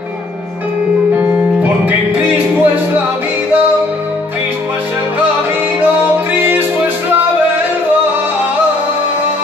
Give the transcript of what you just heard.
Porque Cristo es la vida, Cristo es el camino, Cristo es la verdad.